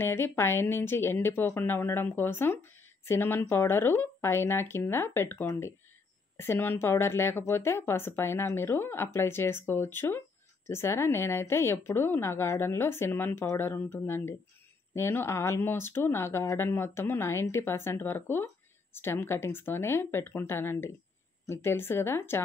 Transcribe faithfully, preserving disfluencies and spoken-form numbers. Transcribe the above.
అనేది పైనుంచి ఎండిపోకుండా ఉండడం కోసం సినమన్ పౌడరు పైన కింద పెట్టుకోండి. సినమన్ పౌడర్ లేకపోతే పసుపు అయినా మీరు అప్లై చేసుకోవచ్చు. చూసారా, నేనైతే ఎప్పుడు నా గార్డెన్లో సినమన్ పౌడర్ ఉంటుందండి. నేను ఆల్మోస్ట్ నా గార్డెన్ మొత్తము నైంటీ పర్సెంట్ వరకు స్టెమ్ కటింగ్స్తోనే పెట్టుకుంటానండి. మీకు తెలుసు కదా.